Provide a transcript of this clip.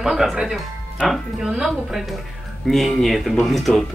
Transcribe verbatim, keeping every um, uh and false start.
Показывал. Ногу протер. А? Где он ногу протер? Не-не, это был не тот.